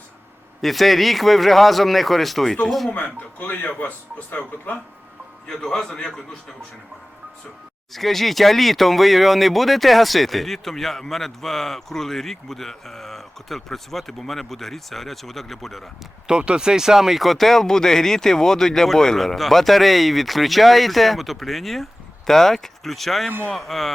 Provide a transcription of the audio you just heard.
І цей рік ви вже газом не користуєтесь. З того моменту, коли я вас поставив котла, я до газу ніякого відношення взагалі не маю. Все. Скажіть, а літом ви його не будете гасити? Літом в мене два круглий рік буде котел працювати, бо в мене буде грітися гаряча вода для бойлера. Тобто цей самий котел буде гріти воду для бойлера. Да. Батареї Ми відключаєте, включаємо отоплення, так? включаємо.